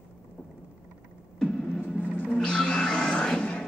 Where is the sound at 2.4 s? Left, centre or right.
Centre.